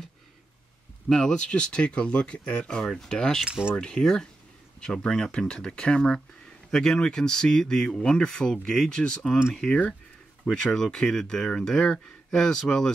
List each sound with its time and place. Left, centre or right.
1.0 s speech: centre
3.4 s speech: centre
3.7 s speech: centre